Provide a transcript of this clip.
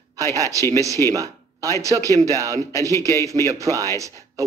Heihachi Mishima. I took him down and he gave me a prize, a